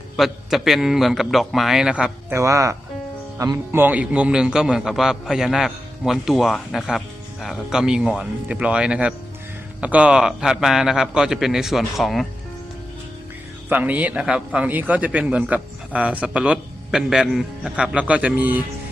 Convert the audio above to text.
ก็จะเป็นเหมือนกับดอกไม้นะครับ แต่ว่า มองอีกมุมหนึ่งก็เหมือนกับว่าพญานาคม้วนตัวนะครับ ก็มีหงอนเรียบร้อยนะครับ แล้วก็ถัดมานะครับก็จะเป็นในส่วนของ ฝั่งนี้นะครับ ฝั่งนี้ก็จะเป็นเหมือนกับสับปะรดแบนๆนะครับ แล้วก็จะมี